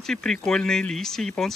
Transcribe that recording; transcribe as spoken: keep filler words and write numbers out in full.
Эти прикольные листья японские.